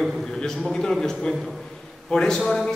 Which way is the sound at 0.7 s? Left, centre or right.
Centre.